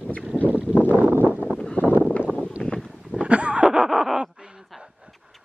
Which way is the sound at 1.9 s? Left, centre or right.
Right.